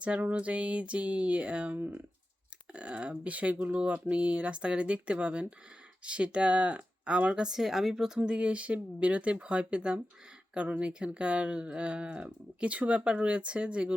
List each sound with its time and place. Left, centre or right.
0.0 s speech: right; by 8.2 s centre
8.2 s speech: centre